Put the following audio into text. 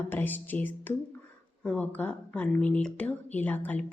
Press చేస్తూ ఒక 1 minute ఇలా కలిపి.